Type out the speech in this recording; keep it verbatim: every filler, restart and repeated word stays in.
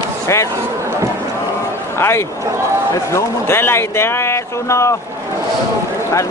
Es. Ahí. Entonces la idea es uno.